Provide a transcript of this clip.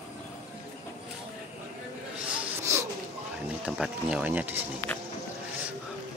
Ini tempat penyewanya di sini.